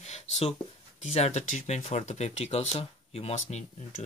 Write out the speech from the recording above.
So these are the treatment for the peptic ulcer. You must need to.